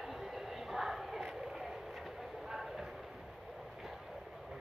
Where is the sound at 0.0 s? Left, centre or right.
Centre.